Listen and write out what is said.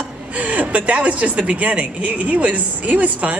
But that was just the beginning. He was fun.